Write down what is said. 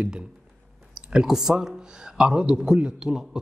جدا. الكفار أرادوا بكل الطرق.